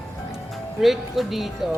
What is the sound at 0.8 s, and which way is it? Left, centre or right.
Speech, centre.